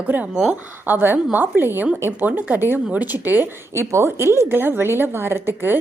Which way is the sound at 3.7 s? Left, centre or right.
Right.